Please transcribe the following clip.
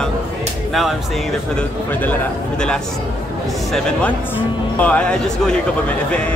Now I'm staying there for the last 7 months. Oh, I just go here kapag may event.